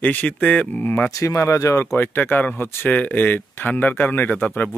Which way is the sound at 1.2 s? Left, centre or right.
Left.